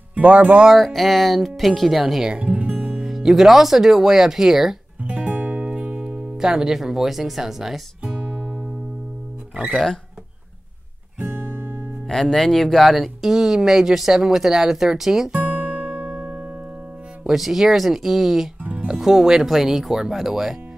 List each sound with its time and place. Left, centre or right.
0.1 s speech: right
0.7 s speech: centre
2.2 s music: right
3.1 s speech: centre
5.0 s music: right; by 7.8 s centre
8.0 s music: right
11.1 s music: right
12.1 s speech: centre
15.3 s music: right
17.2 s speech: centre
18.6 s music: right
18.9 s speech: centre